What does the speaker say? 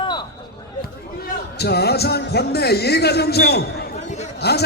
자, 아산 관내 예가정성. 아산.